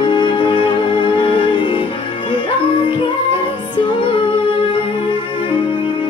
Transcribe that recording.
โลกแค่สวย